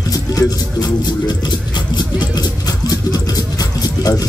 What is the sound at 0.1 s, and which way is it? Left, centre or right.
Music, left.